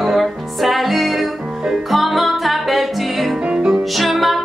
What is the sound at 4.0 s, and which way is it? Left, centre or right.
Music, centre.